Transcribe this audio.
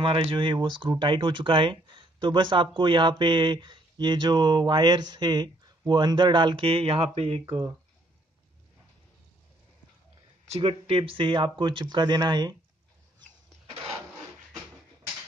हमारा जो है वो स्क्रू टाइट हो चुका है। तो बस आपको यहाँ पे ये जो वायर्स है वो अंदर डाल के यहाँ पे एक चिगट टेप से आपको चिपका देना है।